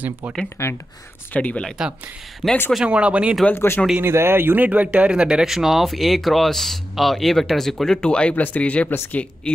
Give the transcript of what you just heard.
Important and study well, ಆಯಿತಾ? Next question ಹೋಗೋಣ ಬನ್ನಿ. 12th question ನೋಡಿ ಏನಿದೆ. Unit vector in the direction of A cross A vector is equal to 2i plus 3j plus k.